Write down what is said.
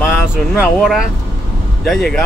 Más en una hora ya llegamos.